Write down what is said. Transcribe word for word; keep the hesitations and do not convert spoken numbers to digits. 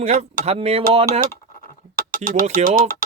ครับทันเนวอนนะครับ ที่บัวเขียว